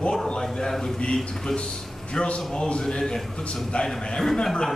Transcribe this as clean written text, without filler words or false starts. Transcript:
Motor like that would be to drill some holes in it and put some dynamite. I remember.